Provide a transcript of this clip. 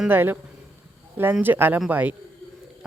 എന്തായാലും ലഞ്ച് അലമ്പായി.